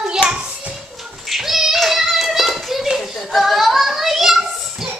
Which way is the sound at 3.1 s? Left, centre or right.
Centre.